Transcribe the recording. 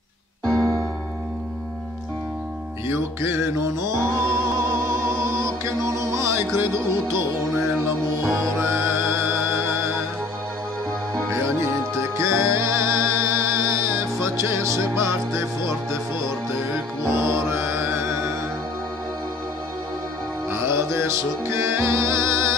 Io che non ho mai creduto nell'amore e a niente che facesse parte forte forte il cuore. Adesso che